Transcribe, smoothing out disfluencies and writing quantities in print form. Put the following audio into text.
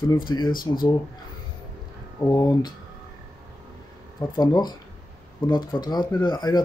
Vernünftig ist und so. Und was war noch? 100 Quadratmeter, Eider.